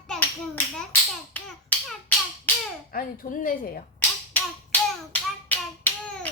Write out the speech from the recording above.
아니, 돈 내세요.